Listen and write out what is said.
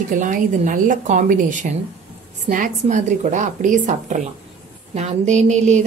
இது நல்ல combination. Snacks மாதிரி கூட அப்படியே சாப்பிட்றலாம். நான் அந்த எண்ணெயிலே.